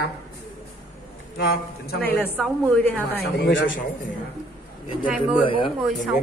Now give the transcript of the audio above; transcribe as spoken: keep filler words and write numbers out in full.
Đúng không? Chỉnh sáu mươi. Này là sáu mươi đi hả thầy? Bốn mươi sáu sáu. hai mươi, bốn mươi, sáu.